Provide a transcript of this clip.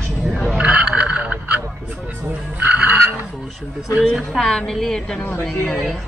Full family ആയിട്ടാണ് വന്നിരിക്കുന്നത്.